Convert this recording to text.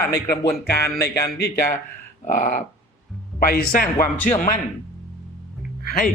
ในกระบวนการในการที่จะ ไปสร้างความเชื่อมั่น ให้